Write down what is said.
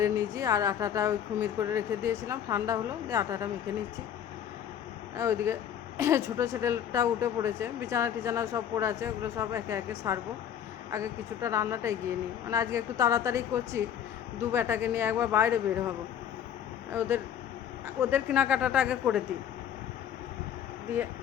নিয়েছি আর আটাটা ওই খুমির করে রেখে দিয়েছিলাম, ঠান্ডা হলো, দিয়ে আটাটা মেখে নিচ্ছি। আর ওইদিকে ছোটো ছেলেটা উঠে পড়েছে, বিছানা টিছানা সব পড়ে আছে, ওগুলো সব একে একে সারবো। আগে কিছুটা রান্নাটা এগিয়ে নিই, মানে আজকে একটু তাড়াতাড়ি করছি, দু বেটাকে নিয়ে একবার বাইরে বের হবো, ওদের ওদের কেনাকাটাটা আগে করে দিই, দিয়ে।